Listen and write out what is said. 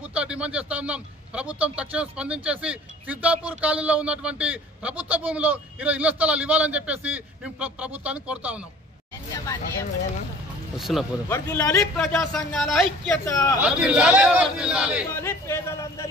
ప్రభుత్వం డిమాండ్ చేస్తా ఉన్నాం. ప్రభుత్వం తక్షణం స్పందించేసి సిద్ధాపూర్ కాలనీలో ఉన్నటువంటి ప్రభుత్వ భూమిలో ఈరోజు ఇళ్ల స్థలాలు ఇవ్వాలని చెప్పేసి మేము ప్రభుత్వాన్ని కోరుతా ఉన్నాం. వర్ధిల్లాలి ప్రజా సంఘాల ఐక్యత, వర్ధిల్లాలి. పేదలందరికీ.